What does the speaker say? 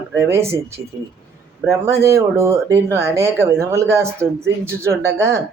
ప్రవేశించితివి. బ్రహ్మదేవుడు నిన్ను అనేక విధములుగా స్తుతించుచుండగా.